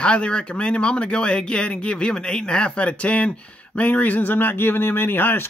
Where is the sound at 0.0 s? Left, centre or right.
Left.